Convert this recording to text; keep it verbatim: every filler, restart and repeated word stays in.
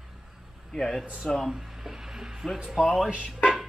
Yeah, it's um, Flitz polish.